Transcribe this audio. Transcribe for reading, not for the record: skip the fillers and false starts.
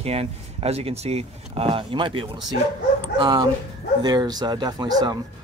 Can. As you can see, you might be able to see, there's definitely some